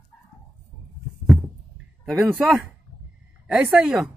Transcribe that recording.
Tá vendo só? É isso aí, ó.